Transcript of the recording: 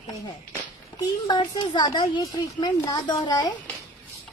हैं। 3 बार से ज्यादा ये ट्रीटमेंट ना दोहराए।